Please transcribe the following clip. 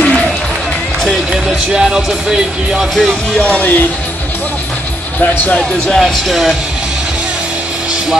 Taking the channel to fakie on fakie ollie. Backside disaster.